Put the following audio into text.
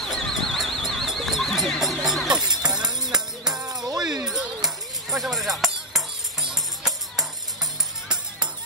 Uy, vaya para allá.